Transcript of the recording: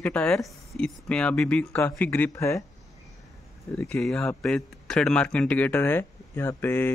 के टायर्स, इसमें अभी भी काफ़ी ग्रिप है। देखिए यहाँ पे thread mark indicator है, यहाँ पे।